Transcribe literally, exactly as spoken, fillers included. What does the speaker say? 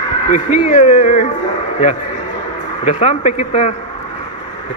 We're here. Ya, udah sampai kita.